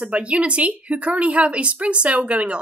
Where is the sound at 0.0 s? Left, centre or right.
Right.